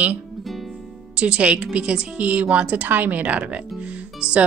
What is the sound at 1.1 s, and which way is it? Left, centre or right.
Speech, right.